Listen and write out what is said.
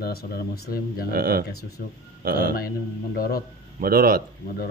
Saudara-saudara muslim jangan pakai susuk karena ini mendorot. Madorot.